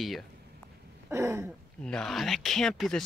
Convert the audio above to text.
Nah, that can't be the